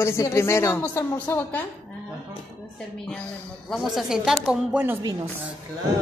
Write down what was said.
Eres el primero. Hemos almorzado acá. Vamos a sentar con buenos vinos.